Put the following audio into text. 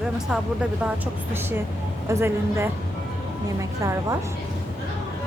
Mesela burada bir daha çok sushi özelinde yemekler var.